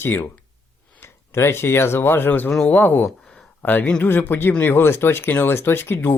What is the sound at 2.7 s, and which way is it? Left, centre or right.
Speech, left.